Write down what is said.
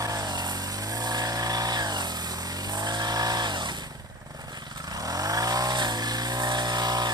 (no speech)